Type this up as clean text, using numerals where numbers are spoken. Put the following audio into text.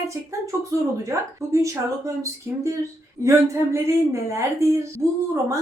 Gerçekten çok zor olacak. Bugün Sherlock Holmes kimdir? Yöntemleri nelerdir? Bu roman